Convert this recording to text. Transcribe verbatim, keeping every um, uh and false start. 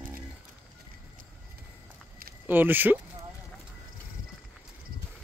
Oğluşu.